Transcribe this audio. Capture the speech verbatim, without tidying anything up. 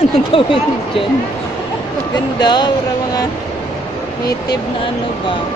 Anong gawin dyan? Ganda, para mga native na ano ba?